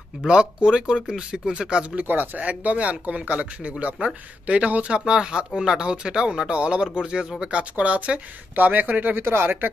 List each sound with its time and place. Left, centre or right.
0.3 s speech: right
2.0 s speech: right
4.8 s speech: right
9.2 s speech: right